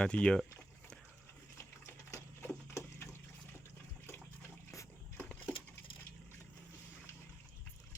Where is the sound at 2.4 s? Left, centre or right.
Left.